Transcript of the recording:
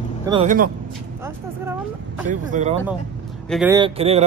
¿Qué andas haciendo? Ah, ¿estás grabando? Sí, pues estoy grabando. Que quería grabar.